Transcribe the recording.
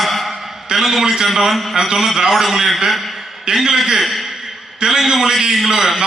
தெலுங்கு மொழி சென்றவன், அது சொன்ன திராவிட மொழின்ட்டு. எங்களுக்கு தெலுங்கு மொழிக்கு எங்களை.